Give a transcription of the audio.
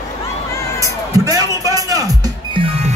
Tuddeyo mu bbanga.